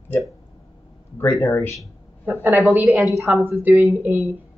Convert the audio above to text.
Yep. Great narration. Yep. And I believe Angie Thomas is doing a